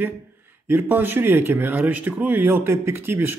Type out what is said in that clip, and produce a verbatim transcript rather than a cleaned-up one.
Ir pažiūrėkime, ar iš tikrųjų jau taip piktybiškai.